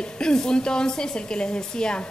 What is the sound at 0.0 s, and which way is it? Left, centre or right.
A woman's voice, centre.